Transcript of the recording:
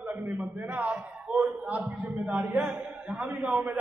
लगने मत देना। आपको आपकी जिम्मेदारी है, जहाँ भी गांव में।